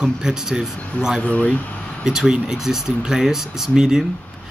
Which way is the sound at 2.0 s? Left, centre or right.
Centre.